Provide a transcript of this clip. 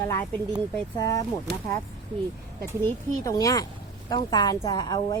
ละลายเป็นดินไปซะหมดนะคะแต่ทีนี้ที่ตรงเนี้ยต้องการจะเอาไว้